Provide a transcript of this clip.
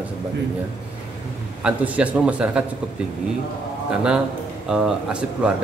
Sebagainya. Antusiasme masyarakat cukup tinggi karena arsip keluarga.